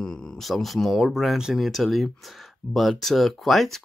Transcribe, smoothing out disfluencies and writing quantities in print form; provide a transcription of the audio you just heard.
Some small brands in Italy, but quite